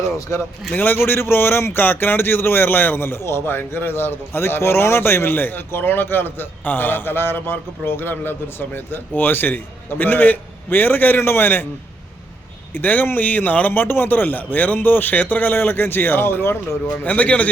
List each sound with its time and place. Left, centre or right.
0.3 s speech: left
0.7 s a man's voice: left
12.7 s speech: left
17.0 s speech: left